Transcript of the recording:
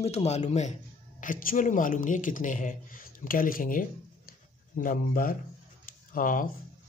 में तो मालूम है, एक्चुअल में मालूम नहीं है कितने हैं। हम क्या लिखेंगे, नंबर ऑफ।